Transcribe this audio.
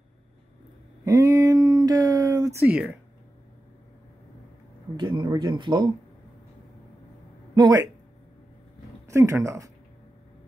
And let's see here. We're getting flow. No, wait. The thing turned off.